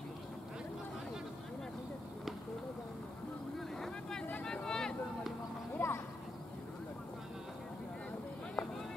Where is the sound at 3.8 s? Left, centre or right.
Centre.